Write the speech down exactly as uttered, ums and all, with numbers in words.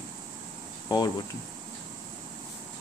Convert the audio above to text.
Power button.